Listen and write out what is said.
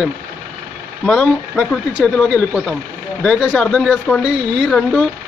మనం ప్రకృతి చేతిలోకి వెళ్ళిపోతాం. దయచేసి అర్థం చేసుకోండి. ఈ రెండు.